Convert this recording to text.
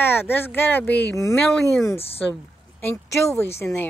There's gotta be millions of anchovies in there.